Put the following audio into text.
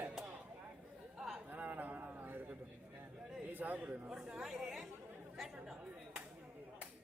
வேணாம் வேணாம் வேணாம் வேணாம், இருக்கட்டும். நீ சாப்பிடு. நான்.